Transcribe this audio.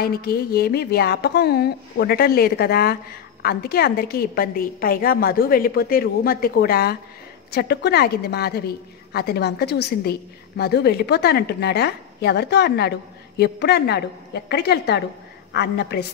ఆయనకి ఏమీ వ్యాపకం ఉండటం లేదు కదా, అందుకే అందరికీ ఇబ్బంది. పైగా మధు వెళ్ళిపోతే రూమ్ అద్దె కూడా. చటుక్కునాగింది మాధవి. అతని వంక చూసింది. మధు వెళ్ళిపోతానంటున్నాడా? ఎవరితో అన్నాడు? ఎప్పుడు అన్నాడు? ఎక్కడికి వెళ్తాడు? అన్న ప్రశ్న.